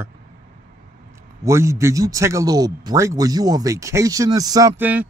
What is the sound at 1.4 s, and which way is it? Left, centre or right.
Speech, centre.